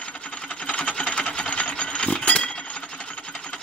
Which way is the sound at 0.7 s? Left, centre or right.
Centre.